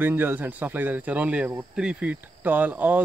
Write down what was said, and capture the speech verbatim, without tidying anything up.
Brinjals and stuff like that, which are only about three feet tall. All.